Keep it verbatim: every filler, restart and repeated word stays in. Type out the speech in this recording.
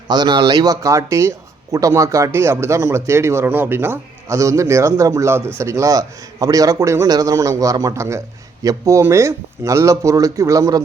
அதை நான் லைவாக காட்டி கூட்டமாக காட்டி அப்படி தான் நம்மளை தேடி வரணும் அப்படின்னா அது வந்து நிரந்தரம் இல்லாது, சரிங்களா? அப்படி வரக்கூடியவங்க நிரந்தரமாக நமக்கு வரமாட்டாங்க. எப்போவுமே நல்ல பொருளுக்கு விளம்பரம்.